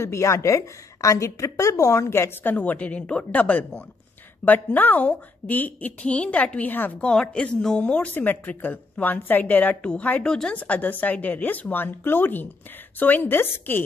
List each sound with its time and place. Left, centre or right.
0.0 s a woman's voice: left
2.4 s a woman's voice: left
3.3 s a woman's voice: left
7.0 s a woman's voice: centre; by 9.8 s left
9.8 s a woman's voice: centre
10.2 s a woman's voice: centre
10.5 s speech: left